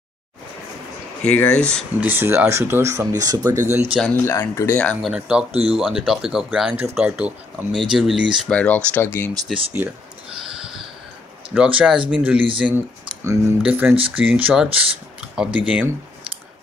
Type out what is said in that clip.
Hey guys, this is Ashutosh from the Super Tiggle channel, and today I'm gonna talk to you on the topic of Grand Theft Auto, a major release by Rockstar Games this year. Rockstar has been releasing different screenshots of the game.